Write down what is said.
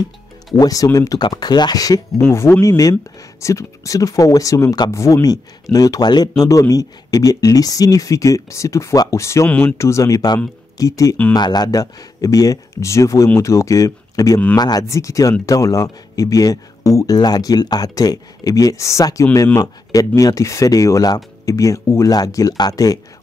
Ou wè se ou menm tou k ap krache, bon vomi menm, si tout fwa ou wè se ou menm k ap vomi nan yon twalèt nan dòmi, ebyen li sinifi ke si tout fwa ou se yon moun tou zanmi pa m ki te malad, ebyen Dye voye moutre w ke ebyen maladi ki te anndan w lan, ebyen ou lage l atè. Ebyen sa ki ou menm ènmi an te fè dèyè w la, ebyen ou lage l atè.